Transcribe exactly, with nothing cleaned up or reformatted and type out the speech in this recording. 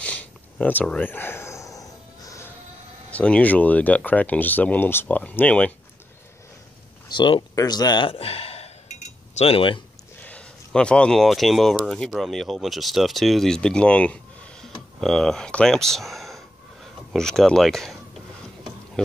That's alright. It's unusual that it got cracked in just that one little spot. Anyway, so there's that. So anyway, my father-in-law came over and he brought me a whole bunch of stuff too. These big long uh, clamps, which got like